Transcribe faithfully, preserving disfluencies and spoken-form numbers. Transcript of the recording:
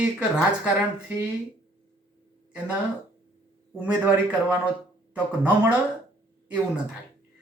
કે રાજકારણથી એને ઉમેદવારી કરવાનો તક ન મળે એવું ન થાય.